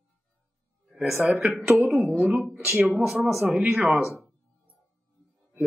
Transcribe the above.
Nessa época, todo mundo tinha alguma formação religiosa.